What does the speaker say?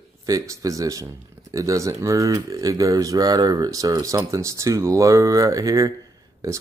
Fixed position. It doesn't move, it goes right over it. So if something's too low right here, it's